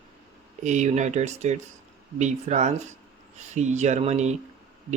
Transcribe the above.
A United States, B France, C Germany, D.